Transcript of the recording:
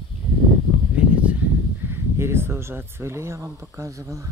Видите, ирисы уже отцвели, я вам показывала.